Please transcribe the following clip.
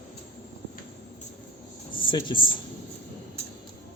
8.